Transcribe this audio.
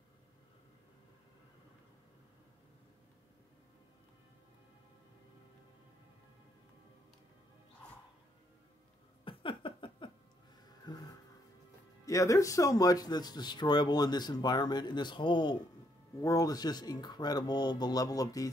Yeah, there's so much that's destroyable in this environment, and this whole world is just incredible. The level of detail.